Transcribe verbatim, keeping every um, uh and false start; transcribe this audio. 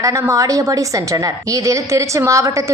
நடனமாடியபடி சென்றனர். இதில் திருச்சி மாவட்டத்தில்.